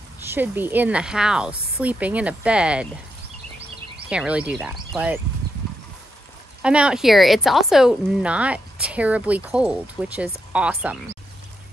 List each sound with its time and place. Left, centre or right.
0.3 s a woman's voice: centre
4.1 s a woman's voice: centre
6.6 s a woman's voice: centre